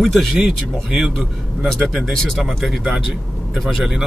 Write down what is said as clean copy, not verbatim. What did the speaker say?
Muita gente morrendo nas dependências da maternidade Evangelina.